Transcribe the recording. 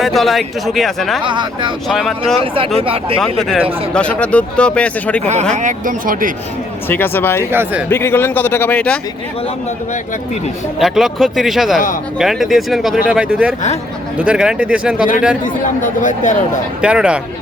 তলা একটু শুকিয়ে আছে না? ছয় মাত্র দুধ দহন করে দিলেন। দর্শকরা দুধ তো পেয়েছে সঠিক মতো না? একদম সঠিক। ঠিক আছে ভাই। ঠিক আছে। বিক্রি করলেন কত টাকা ভাই এটা? বিক্রি করলাম দাদু ভাই 1,30,000। 1,30,000। গ্যারান্টি দিয়েছিলেন কত লিটার ভাই দুধের? দুধের গ্যারান্টি দিয়েছিলেন কত লিটার? দিয়েছিলাম দাদু ভাই 13টা। 13টা।